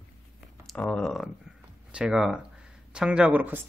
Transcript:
제가 창작으로.